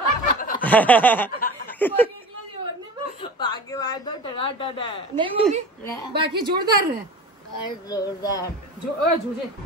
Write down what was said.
બાકી વાત તો ટનાટન હે. નહીં મમ્મી, બાકી જોરદાર ને? જોરદાર. જો જોજે.